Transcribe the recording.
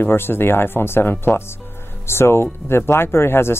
Versus the iPhone 7 Plus. So the BlackBerry has a